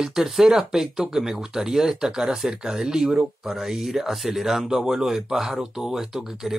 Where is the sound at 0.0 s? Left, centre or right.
Centre.